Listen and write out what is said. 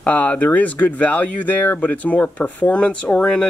There is good value there, but it's more performance oriented.